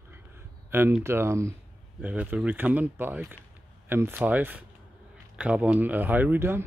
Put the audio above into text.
And we have a recumbent bike, M5 carbon Hyryder.